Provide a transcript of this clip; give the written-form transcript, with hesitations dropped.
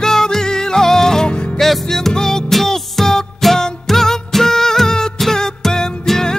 Cavilo, que siendo cosa tan grande te pendiente.